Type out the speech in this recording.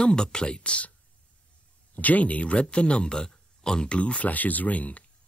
Number plates. Janie read the number on Blue Flash's ring.